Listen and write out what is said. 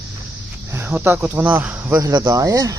Отак от вона виглядає.